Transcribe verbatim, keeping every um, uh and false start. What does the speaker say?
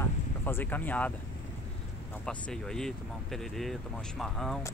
Pra fazer caminhada. Dar um passeio aí, tomar um tererê, tomar um chimarrão.